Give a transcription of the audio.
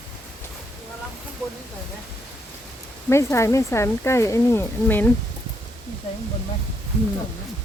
ไม่ใส่ไม่ใส่มันใกล้ไอ้นี่มันเหม็น ใส่ข้างบนไหม อืม